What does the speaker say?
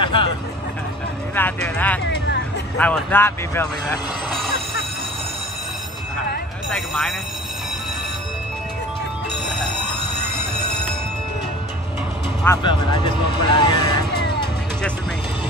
You're not doing that. I will not be filming that. All right, I'll take a minor. I'll film it. I just won't put it on the internet. It's just for me.